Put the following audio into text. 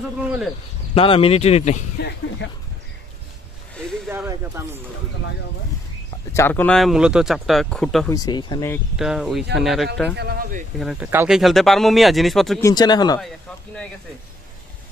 না না, মিনিট টিনিট নেই। চারকোনায় মূলত চারটা খুঁটা হয়েছে, এখানে একটা, ওইখানে আর একটা, এখানে একটা। কালকেই খেলতে পারবো মিয়া, জিনিসপত্র কিনছেন এখনো? সব কিনা হয়ে গেছে।